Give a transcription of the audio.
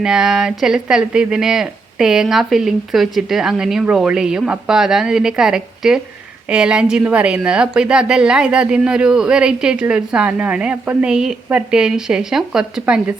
പിന്നെ ചില സ്ഥലത്ത് ഇതിന് തേങ്ങ ഫില്ലിങ്സ് വെച്ചിട്ട് അങ്ങനെയും റോൾ ചെയ്യും. അപ്പോൾ അതാണ് ഇതിന്റെ കറക്റ്റ് ഏലാഞ്ചി എന്ന് പറയുന്നത്. അപ്പോൾ ഇത് അതല്ല, ഇത് അതിൽ നിന്നൊരു വെറൈറ്റി ആയിട്ടുള്ളൊരു സാധനമാണ്. അപ്പോൾ നെയ്യ് പുരട്ടിയതിന് ശേഷം കുറച്ച് പഞ്ചസാര.